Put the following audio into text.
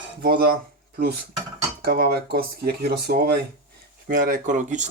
Woda plus kawałek kostki jakiejś rosołowej, w miarę ekologiczny.